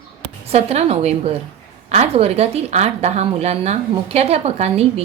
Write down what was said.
17 November. आज वर्गातील 8-10 मुलांना मुख्याध्यापकांनी.